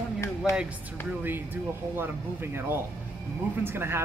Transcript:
Want your legs to really do a whole lot of moving at all. The movement's going to happen.